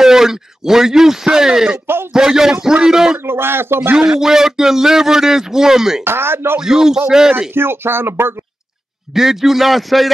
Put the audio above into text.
Gordon, where you said for your freedom, you will deliver this woman. I know you said it. Killed trying to burglarize. Did you not say that?